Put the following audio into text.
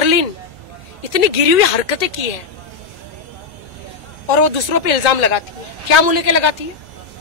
शर्लिन इतनी गिरी हुई हरकतें की है और वो दूसरों पे इल्जाम लगाती है। क्या मुंह लेके लगाती है?